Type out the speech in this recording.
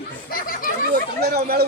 தம்பி, ஒரு டம்ளர் அவன் மேல.